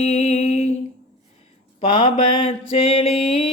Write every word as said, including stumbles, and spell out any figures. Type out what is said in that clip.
പാപച്ചെളി.